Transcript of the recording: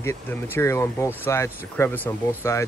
Get the material on both sides, the crevice on both sides.